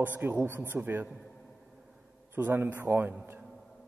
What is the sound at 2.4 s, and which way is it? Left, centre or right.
Speech, right.